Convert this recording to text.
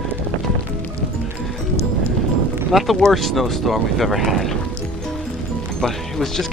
Not the worst snowstorm we've ever had, but it was just